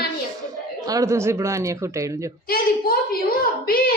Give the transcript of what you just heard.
અડધું સીપડું આની ખૂટાડ્યું જો. તેથી પોપી હું બે.